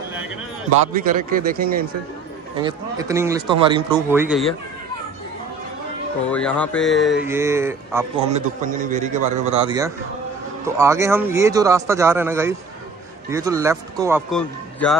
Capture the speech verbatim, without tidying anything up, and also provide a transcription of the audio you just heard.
बात भी करके देखेंगे इनसे, इतनी इंग्लिश तो हमारी इम्प्रूव हो ही गई है। तो यहाँ पे ये आपको हमने दुख भंजनी बेरी के बारे में बता दिया। तो आगे हम ये जो रास्ता जा रहे हैं ना गाइस, ये जो लेफ्ट को आपको जा।